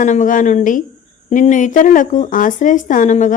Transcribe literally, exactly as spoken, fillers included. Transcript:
స్థానముగా నుండి నిన్ను ఇతరులకు ఆశ్రయస్థానముగా.